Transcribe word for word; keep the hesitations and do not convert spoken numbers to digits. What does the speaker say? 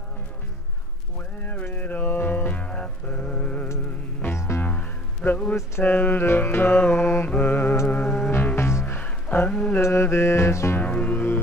Where it all happens, those tender moments under this roof.